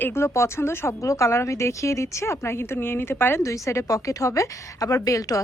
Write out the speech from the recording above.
এগুলো পছন্দ, সবগুলো কালার আমি দেখিয়ে দিচ্ছি, আপনারা কিন্তু নিয়ে নিতে পারেন। দুই সাইডে পকেট হবে, আবার বেল্টও।